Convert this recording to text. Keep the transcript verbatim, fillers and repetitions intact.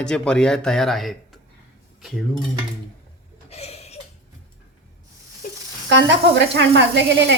चे पर्याय तयार आहेत. खेळू. कांदा खोबरं छान भाजलं गेलेलं आहे.